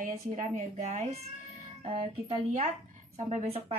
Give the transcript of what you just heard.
Saya siram ya guys. Kita lihat sampai besok pagi.